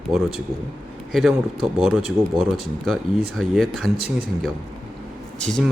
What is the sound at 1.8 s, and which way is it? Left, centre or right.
Speech, centre.